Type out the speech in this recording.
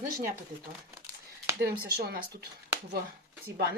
Зниження апетиту. Дивимося, що у нас тут в цій банці.